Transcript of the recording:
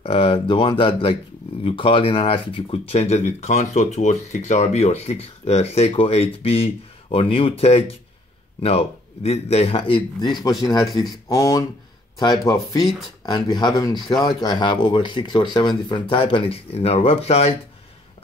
The one that like you call in and ask if you could change it with Consew 206RB or Seiko 8B or NewTek. No, this machine has its own type of feet, and we have them in stock. I have over 6 or 7 different type, and it's in our website.